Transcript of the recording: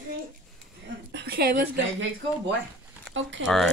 Okay, let's go. Pancakes go, boy. Okay. All right.